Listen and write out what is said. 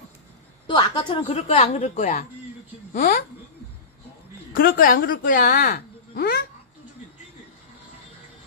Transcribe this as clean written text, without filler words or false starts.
또 아까처럼 그럴 거야, 안 그럴 거야? 응? 그럴 거야, 안 그럴 거야? 응?